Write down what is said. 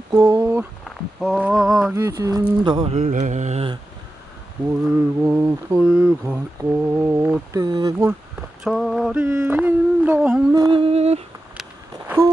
꽃 아기 진달래 울고 불고 꽃대골 자리인 동네.